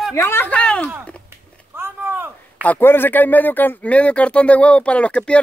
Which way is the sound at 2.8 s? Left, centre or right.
Left.